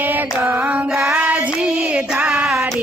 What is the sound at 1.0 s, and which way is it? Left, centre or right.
Child singing, centre.